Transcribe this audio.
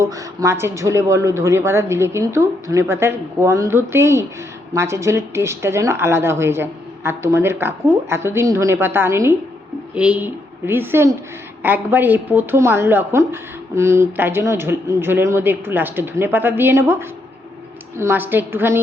মাছের ঝোলে বলো, ধনে পাতা দিলে কিন্তু ধনে পাতার গন্ধতেই মাছের ঝোলের টেস্টটা যেন আলাদা হয়ে যায়। আর তোমাদের কাকু এতদিন ধনে পাতা আনেনি, এই রিসেন্ট একবার এই প্রথম আনলো এখন, তাই জন্য ঝোলের মধ্যে একটু লাস্টে ধনে পাতা দিয়ে নেবো। মাছটা একটুখানি।